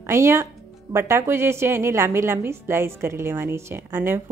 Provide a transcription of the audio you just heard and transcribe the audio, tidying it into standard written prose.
અહીંયા બટાકું જે છે એની લાંબી લાંબી સ્લાઇસ કરી લેવાની છે અને.